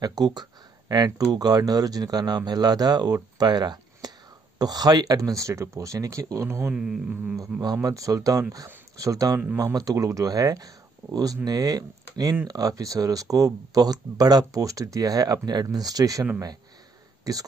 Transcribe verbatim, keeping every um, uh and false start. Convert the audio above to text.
A cook and two gardener, जिनका नाम है लादा और पायरा, to high administrative post. यानी कि उन्होंने मोहम्मद सुल्तान सुल्तान मोहम्मद तुगलक जो है, उसने इन ऑफिसर्स को बहुत बड़ा पोस्ट दिया है अपने एडमिनिस्ट्रेशन में। किसको?